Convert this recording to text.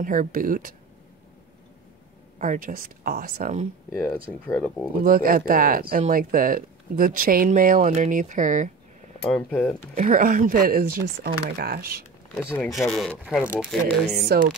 Her boot are just awesome. Yeah, it's incredible. Look at that. And like the chainmail underneath her armpit. Her armpit is just, oh my gosh. It's an incredible, incredible figurine. It is so